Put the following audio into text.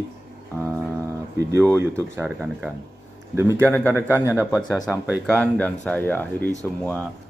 video YouTube saya rekan-rekan. Demikian rekan-rekan yang dapat saya sampaikan dan saya akhiri semua.